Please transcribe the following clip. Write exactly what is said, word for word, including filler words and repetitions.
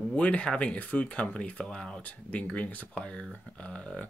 Would having a food company fill out the ingredient supplier uh,